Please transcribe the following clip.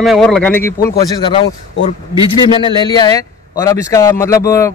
मैं और लगाने की फुल कोशिश कर रहा हूँ और बीज भी मैंने ले लिया है और अब इसका मतलब।